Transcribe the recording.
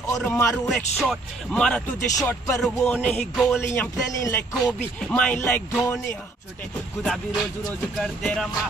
और मारू एक शॉट, मारा तुझे शॉट पर वो नहीं गोली। I'm playing like Kobe, mind like Dhoni. छोटे खुदा भी रोज रोज कर तेरा माफ।